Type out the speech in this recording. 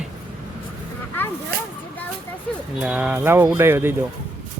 આમ જો, જગાવું તો શું? એટલે લાવો, ઉડાયો દઈ દો.